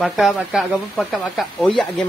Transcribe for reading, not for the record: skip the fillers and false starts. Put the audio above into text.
Pakak-pakak gapo, pakak-pakak oyak gi.